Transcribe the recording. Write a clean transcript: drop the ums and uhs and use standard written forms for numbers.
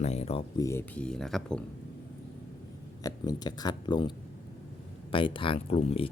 ในรอบ VIP นะครับผม แอดมินจะคัดลง ไปทางกลุ่มอีก